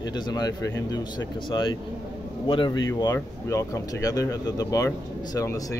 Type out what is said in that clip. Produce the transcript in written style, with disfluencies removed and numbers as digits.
It doesn't matter if you're Hindu, Sikh, Isai, whatever you are, we all come together at the Darbaar, sit on the same